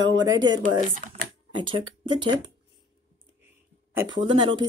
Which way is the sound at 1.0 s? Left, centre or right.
Right.